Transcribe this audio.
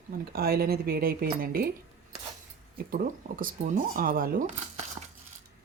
మనకి ఆయిల్ అనేది వేడైపోయిందండి. ఇప్పుడు ఒక స్పూను ఆవాలు.